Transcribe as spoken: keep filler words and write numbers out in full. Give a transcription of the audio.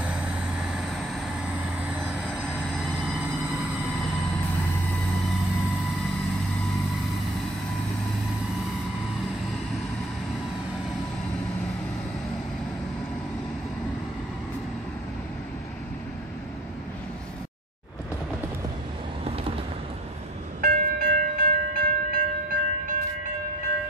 (no speech)